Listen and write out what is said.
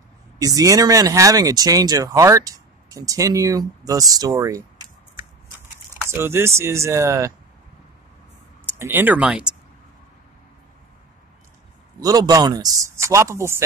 Is the Enderman having a change of heart? Continue the story. So this is an Endermite. Little bonus. Swappable